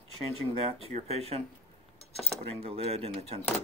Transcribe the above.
Changing that to your patient, putting the lid in the 1030.